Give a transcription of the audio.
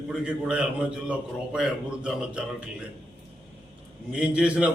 ఇప్పటికీ కూడా యలమంచిలిలో ఒక రూపాయి అభివృద్ధి అన్నది జరగట్లేదు. మేము చేసిన.